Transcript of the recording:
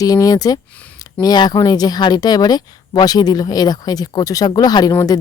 নিয়েছে, নিয়ে এখন এই যে হাঁড়িটা এবারে বসিয়ে দিল। এই দেখো, এই যে কচু শাকগুলো হাঁড়ির মধ্যে।